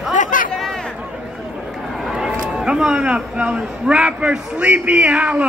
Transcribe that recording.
Oh my God. Come on up, fellas. Rapper Sleepy Hallow.